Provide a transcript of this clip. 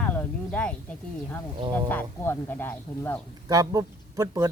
เราอยู่ได้แต่กี้เฮาแต่ชาติก่อนก็ได้เพิ่นเว้า กับเพิ่นเปิด